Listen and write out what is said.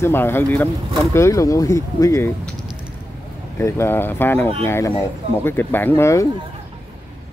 Mời hơn đi đám cưới luôn quý vị. Thiệt là pha này một ngày là một cái kịch bản mới.